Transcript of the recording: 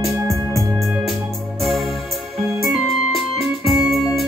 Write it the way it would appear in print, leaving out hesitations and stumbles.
(no speech)